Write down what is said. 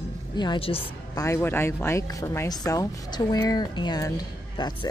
Yeah, I just buy what I like for myself to wear, and that's it.